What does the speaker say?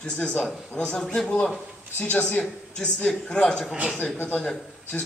В числі задніх. Вона завжди була всі часи в числі кращих областей в питаннях.